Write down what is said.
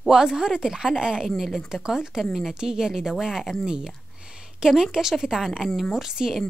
وأظهرت الحلقة أن الانتقال تم نتيجة لدواعي أمنية. كمان كشفت عن أن مرسي.